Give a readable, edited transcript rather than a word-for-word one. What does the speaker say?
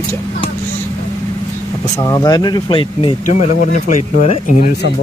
അപ്പോൾ സാധാരണ ഒരു ഫ്ലൈറ്റിന്, ഏറ്റവും വില കുറഞ്ഞ ഫ്ലൈറ്റിന് വരെ ഇങ്ങനൊരു സംഭവം.